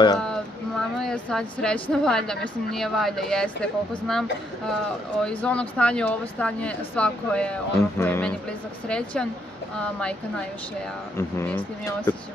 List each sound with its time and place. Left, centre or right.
0.2 s speech: centre
11.1 s speech: centre